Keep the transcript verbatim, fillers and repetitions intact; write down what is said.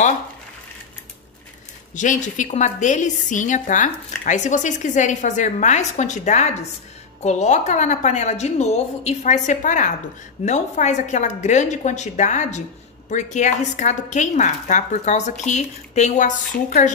Ó. Gente, fica uma delicinha, tá? Aí, se vocês quiserem fazer mais quantidades, coloca lá na panela de novo e faz separado. Não faz aquela grande quantidade, porque é arriscado queimar, tá? Por causa que tem o açúcar.